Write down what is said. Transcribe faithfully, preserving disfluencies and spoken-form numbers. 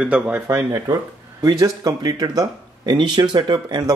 With the Wi-Fi network. We just completed the initial setup and the